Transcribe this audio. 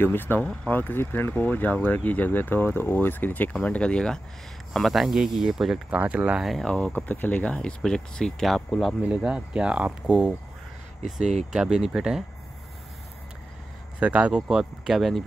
Miss ना हो। और किसी फ्रेंड को जॉब वगैरह की ज़रूरत हो तो वो इसके नीचे कमेंट करिएगा, हम बताएंगे कि ये प्रोजेक्ट कहाँ चल रहा है और कब तक चलेगा, इस प्रोजेक्ट से क्या आपको लाभ मिलेगा, क्या आपको इससे क्या बेनिफिट है, सरकार को क्या बेनिफिट।